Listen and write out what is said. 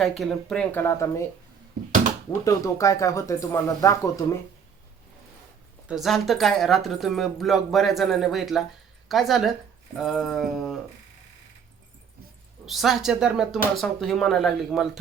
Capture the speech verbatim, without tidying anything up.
काय केलं, प्रियंकाला आता मी उठवतो, काय काय होतंय तुम्हाला दाखवतो मी. तर झालं तर काय, रात्री तुम्ही ब्लॉग बऱ्याच जणांनी बघितला. काय झालं, अं, सहाच्या दरम्यान तुम्हाला सांगतो, हे म्हणायला लागले की मला.